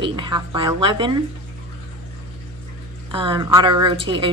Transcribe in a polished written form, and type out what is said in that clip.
8.5 by 11. Autorotate, I